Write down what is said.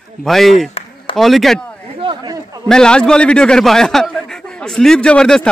भाई all wicket. मैं last ball ही video कर पाया, स्लीप जबरदस्त था।